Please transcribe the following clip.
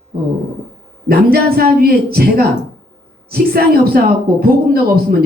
남자 사주에 재가 식상이 없어갖고 보금도가 없으면.